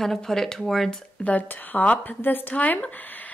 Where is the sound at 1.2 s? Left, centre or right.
Left.